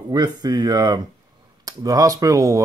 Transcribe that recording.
With the hospital